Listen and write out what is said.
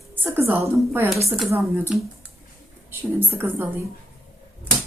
Sakız aldım. Bayağı da sakız almıyordum. Şöyle bir sakız da alayım.